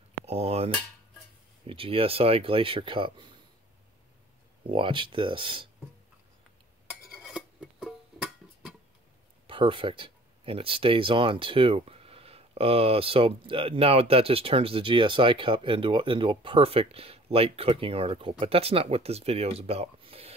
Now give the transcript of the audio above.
On your GSI Glacier Cup. Watch this. Perfect. And it stays on too. So now that just turns the GSI cup into a perfect light cooking article. But that's not what this video is about.